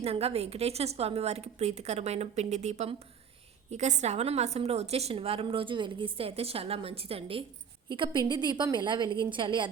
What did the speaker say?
విధంగా వెంకటేశ్వర స్వామి వారికి ప్రీతికరమైన పిండి దీపం ఇక శ్రావణ మాసంలో వచ్చే శనివారం రోజు వెలిగిస్తే అయితే చాలా మంచిదండి. ఇక పిండి దీపం ఎలా వెలిగించాలి?